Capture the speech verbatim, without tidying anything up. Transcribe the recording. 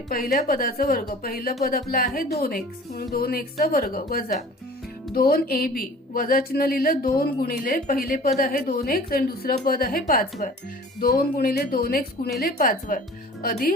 पहिल्या पदाचा वर्ग. पहिलं पद आपलं आहे दोन एक्स, म्हणून दोन एक्सचा वर्ग वजा दोन ए बी, वजा चिन्ह लिहिलं, दोन गुणिले पहिले पद आहे दोन एक्स आणि दुसरं पद आहे पाच वाय, दोन गुणिले दोन एक्स गुणिले पाच वाय अधिक.